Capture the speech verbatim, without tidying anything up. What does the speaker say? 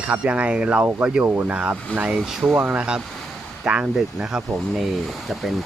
ครับยังไงเราก็อยู่นะครับในช่วงนะครับ กลางดึกนะครับผมนี่จะเป็น